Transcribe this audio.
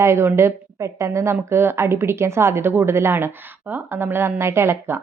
ആയതുകൊണ്ട് പെട്ടെന്ന് നമുക്ക് അടി പിടിക്കാൻ സാധ്യത കൂടുതലാണ്. അപ്പോൾ നമ്മൾ നന്നായിട്ട് ഇളക്കുക.